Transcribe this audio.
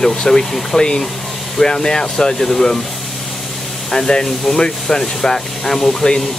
So we can clean around the outside of the room, and then we'll move the furniture back and we'll clean